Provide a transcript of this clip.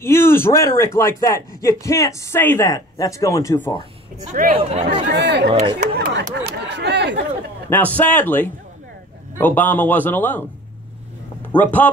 Use rhetoric like that. You can't say that. That's going too far. It's true. Right. Now, sadly, Obama wasn't alone.